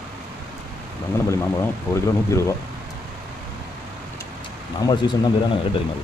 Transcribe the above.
பங்கனப்பள்ளி மாம்பழம் ஒரு கிலோ 120 ரூபா. மாம்பழ சீசன் தான் பேர், ஆனால் ரேட் அதிகமாக இருக்குது.